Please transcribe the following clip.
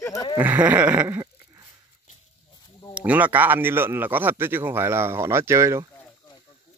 Nhưng là cá ăn như lợn là có thật đấy chứ không phải là họ nói chơi đâu.